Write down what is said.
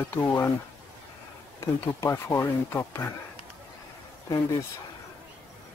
2 and then 2 by 4 in top, and then this.